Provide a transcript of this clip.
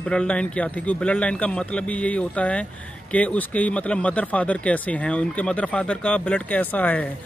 Blood line क्या थी, क्योंकि ब्लड लाइन का मतलब ही यही होता है कि उसके मतलब मदर फादर कैसे हैं, उनके मदर फादर का ब्लड कैसा है।